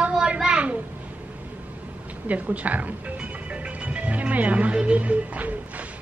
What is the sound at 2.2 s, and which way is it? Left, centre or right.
Speech, right.